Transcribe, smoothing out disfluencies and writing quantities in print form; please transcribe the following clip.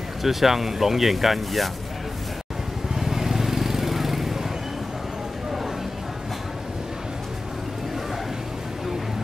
就像龙眼干一样。